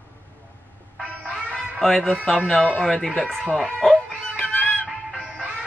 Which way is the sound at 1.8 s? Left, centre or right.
Centre.